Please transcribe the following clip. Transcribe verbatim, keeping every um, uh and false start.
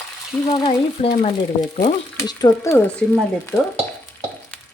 ಇವಾಗ ಈ ಫ್ಲೇಮಲ್ಲಿ ಇಡಬೇಕು. ಇಷ್ಟೊತ್ತು ಸಿಮ್ಮಲ್ಲಿತ್ತು.